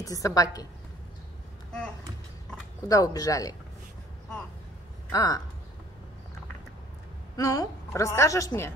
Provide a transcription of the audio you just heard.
Эти собаки куда убежали? А. Ну, расскажешь мне?